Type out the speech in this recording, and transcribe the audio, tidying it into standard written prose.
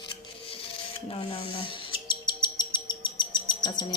নাও নাও নাও, কাছে নিয়ে।